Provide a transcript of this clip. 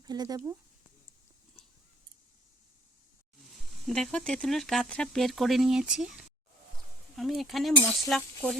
ফেলে দেব। দেখো তেঁতুলের গাছটা বের করে নিয়েছি। আমি এখানে মশলা করে।